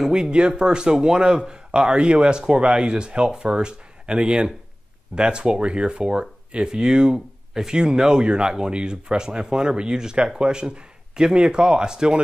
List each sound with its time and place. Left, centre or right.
0.1 s speech: right